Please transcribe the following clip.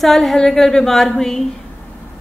साल Helen Keller बीमार हुई।